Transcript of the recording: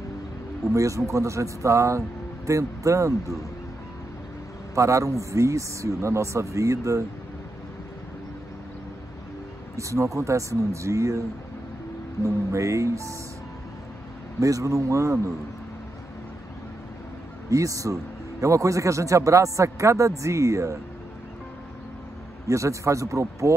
O mesmo quando a gente está tentando parar um vício na nossa vida. Isso não acontece num dia, num mês, mesmo num ano. Isso é uma coisa que a gente abraça cada dia. E a gente faz o propósito.